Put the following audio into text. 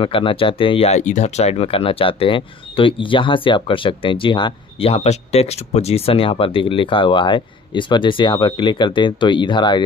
में करना चाहते हैं या इधर साइड में करना चाहते हैं तो यहाँ से आप कर सकते हैं। जी हाँ, यहाँ पर टेक्स्ट पोजीशन यहाँ पर लिखा हुआ है, इस पर जैसे यहाँ पर क्लिक करते हैं तो इधर आ